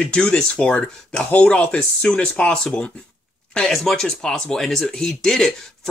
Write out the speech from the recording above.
Do this for it, to hold off as soon as possible, as much as possible. And he did it.